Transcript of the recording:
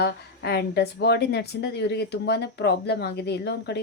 And ಸಬಾರ್ಡಿನೇಟ್ಸಿಂದ ಇವರಿಗೆ ತುಂಬಾ problem ಆಗಿದೆ. ಎಲ್ಲೋ ಒಂದು ಕಡೆ.